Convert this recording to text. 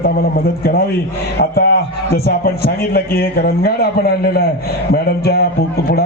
आम्हाला मदत करावी. आता जसं आपण सांगितलं की एक रणगाड आपण आणलेला आहे मॅडमच्या पुढा.